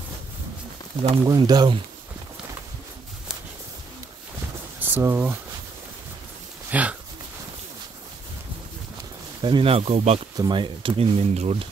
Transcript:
As I'm going down. So yeah, let me now go back to main road.